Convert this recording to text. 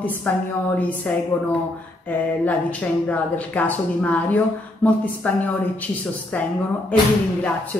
Spagnoli seguono la vicenda del caso di Mario, molti spagnoli ci sostengono e vi ringrazio.